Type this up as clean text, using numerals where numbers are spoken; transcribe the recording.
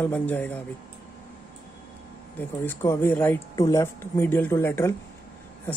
बन जाएगा। अभी देखो इसको अभी right to left, medial to lateral।